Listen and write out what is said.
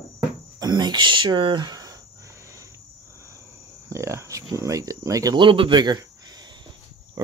Make sure, yeah, make it a little bit bigger.